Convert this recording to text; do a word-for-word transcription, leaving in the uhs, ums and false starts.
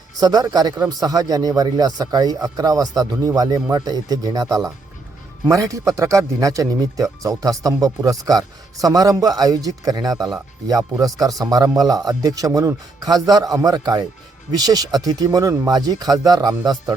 सदर कार्यक्रम सहा जानेवारीला सकाळी अकरा वाजता धुनीवाले मठ येथे घेण्यात आला. मराठी पत्रकार दिनाच्या निमित्त चौथा स्तंभ पुरस्कार समारंभ आयोजित करण्यात आला. या पुरस्कार समारंभाला अध्यक्ष म्हणून खासदार अमर काळे, विशेष अतिथी म्हणून माजी खासदार रामदास तडस.